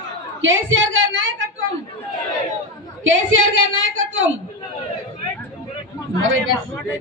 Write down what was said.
కేసీఆర్ గారి నాయకత్వం, కేసీఆర్ గారి నాయకత్వం.